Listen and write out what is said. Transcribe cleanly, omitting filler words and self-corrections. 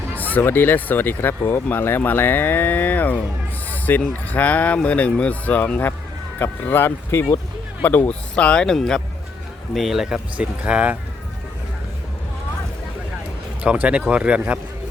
สวัสดีและสวัสดีครับผมมาแล้วมาแล้ว สินค้ามือหนึ่งมือสองครับ กับร้านพี่วุฒิประดู่ซ้ายหนึ่งครับ นี่เลยครับสินค้า ของใช้ในครัวเรือนครับ